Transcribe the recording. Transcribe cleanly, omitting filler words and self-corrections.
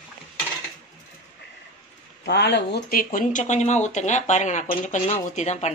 பாலை ஊற்றி கொஞ்சம் கொஞ்சமாக ஊற்றுங்க. பாருங்கள், நான் கொஞ்சம் கொஞ்சமாக ஊற்றி தான் பண்ணுறேன்.